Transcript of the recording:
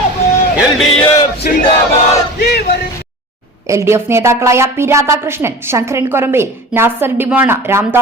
LDF സിന്ദാബാദ്. LDF നേതാക്കളായ P Radhakrishnan, Sankaran Korambayil, Nasar ഡിമോണ, Ramdas.